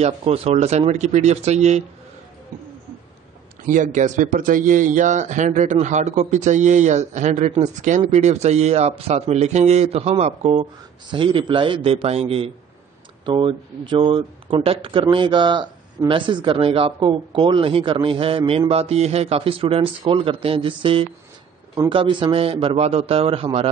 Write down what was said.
आपको solved assignment की PDF चाहिए या गैस पेपर चाहिए या hand written hard copy चाहिए या hand written scan PDF चाहिए, आप साथ में लिखेंगे तो हम आपको सही रिप्लाई दे पाएंगे। तो जो कॉन्टैक्ट करने का, मैसेज करने का, आपको कॉल नहीं करनी है। मेन बात ये है, काफ़ी स्टूडेंट्स कॉल करते हैं जिससे उनका भी समय बर्बाद होता है और हमारा।